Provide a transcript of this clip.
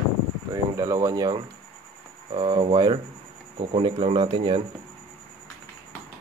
Ito yung dalawa niyang wire. Kukunik lang natin yan.